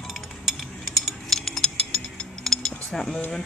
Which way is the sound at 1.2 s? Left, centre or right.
Centre.